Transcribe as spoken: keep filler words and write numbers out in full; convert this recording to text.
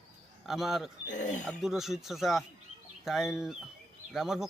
আমার আব্দুর রশিদ চাচা তাই গ্রামের।